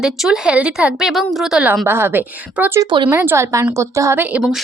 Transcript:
চুল হেলদি থাকবে এবং দ্রুত লম্বা হবে। প্রচুর পরিমাণে জল পান করতে হবে এবং।